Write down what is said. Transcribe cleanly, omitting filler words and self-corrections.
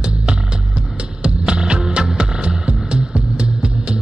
(no speech)